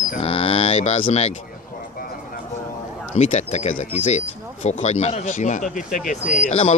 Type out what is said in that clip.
Áj, bazd meg! Mit tettek ezek, izét? Fokhagymát? Simán? Itt egész éjjel. Nem a.